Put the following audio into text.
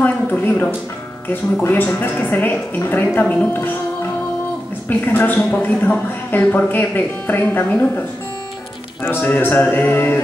En tu libro, que es muy curioso, dices que se lee en 30 minutos. Explícanos un poquito el porqué de 30 minutos. No sé, o sea,